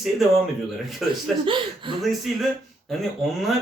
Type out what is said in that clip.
Devam ediyorlar arkadaşlar. Dolayısıyla hani onlar.